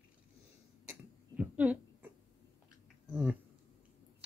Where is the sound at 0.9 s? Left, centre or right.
Centre.